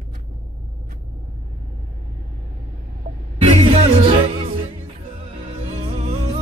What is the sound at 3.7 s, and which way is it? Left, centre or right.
Music, right.